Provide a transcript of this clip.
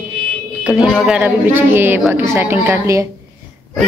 कालीन वगैरह भी बिछ गई है, बाकी सेटिंग कर ली है। और।